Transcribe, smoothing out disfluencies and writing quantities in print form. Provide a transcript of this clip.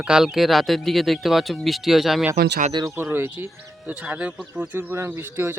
কালকে রাতের দিকে দেখতে পাচ্ছ বৃষ্টি হয়েছে। আমি এখন ছাদের উপর রয়েছি, তো ছাদের উপর প্রচুর পরিমাণ বৃষ্টি হয়েছে।